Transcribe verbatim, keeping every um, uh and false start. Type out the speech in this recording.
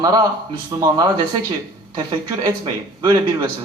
Müslümanlara dese ki tefekkür etmeyin, böyle bir vesvese.